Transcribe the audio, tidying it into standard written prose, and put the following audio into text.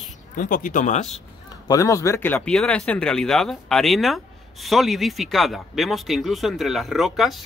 Un poquito más, podemos ver que la piedra es en realidad arena solidificada. Vemos que incluso entre las rocas.